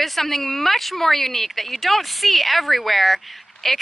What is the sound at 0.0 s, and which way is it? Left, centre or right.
Speech, centre.